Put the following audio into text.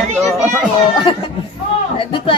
Di ko.